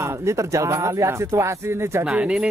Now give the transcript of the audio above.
Ini terjal banget. Lihat situasi ini jadi. Nah, ini.